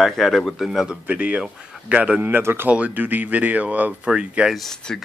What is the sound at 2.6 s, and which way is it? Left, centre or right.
Speech, right.